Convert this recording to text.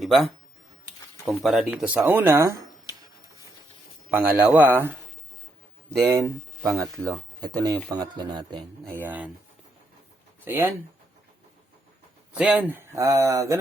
Diba? Kumpara dito sa una, pangalawa, then pangatlo. Ito na yung pangatlo natin. Ayan. So, ayan. So, ayan. Ganun.